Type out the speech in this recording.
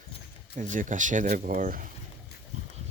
এই যে খাসিয়াদের ঘর।